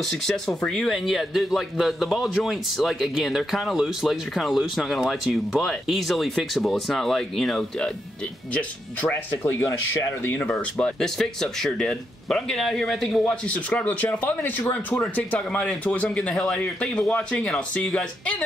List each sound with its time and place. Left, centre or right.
0.0 s speech: centre
9.4 s speech: left
9.7 s speech: left
10.6 s speech: centre
13.5 s speech: centre